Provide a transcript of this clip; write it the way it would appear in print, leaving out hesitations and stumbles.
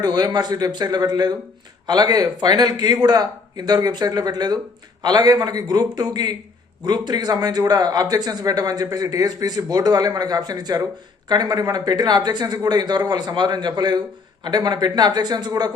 OMR sheet వెబ్సైట్లో పెట్టలేదు. అలాగే ఫైనల్ కీ కూడా ఇంతవరకు వెబ్సైట్లో పెట్టలేదు. అలాగే మనకి గ్రూప్ 2కి గ్రూప్ 3కి సంబంధించి కూడా ఆబ్జెక్షన్స్ పెట్టమని చెప్పేసి టీఎస్పీఎస్సీ బోర్డు వాళ్ళే మనకి ఆప్షన్ ఇచ్చారు. కానీ మరి మనం పెట్టిన ఆబ్జెక్షన్స్ కూడా ఇంతవరకు వాళ్ళు సమాధానం చెప్పలేదు. అంటే మనం పెట్టిన ఆబ్జెక్షన్స్ కూడా.